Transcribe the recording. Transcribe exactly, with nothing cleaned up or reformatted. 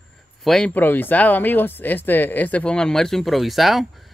Fue improvisado, amigos. Este, este fue un almuerzo improvisado.